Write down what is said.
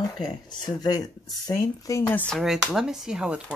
Okay, so the same thing is right. Let me see how it works.